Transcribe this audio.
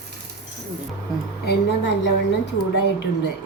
എണ്ണ നല്ലവണ്ണം ചൂടായിട്ടുണ്ട്.